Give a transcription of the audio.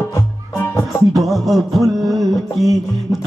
बाबुल की।